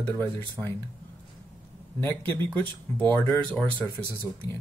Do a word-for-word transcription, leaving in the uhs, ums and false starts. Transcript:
Otherwise it's fine. Neck के भी कुछ बॉर्डर्स और सरफेसेस होती हैं।